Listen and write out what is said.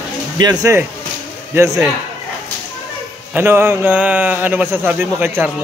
Beyonce. Beyonce. Ano masasabi mo kay Charlo?